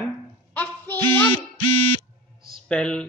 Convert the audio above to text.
F-A-N. Spell.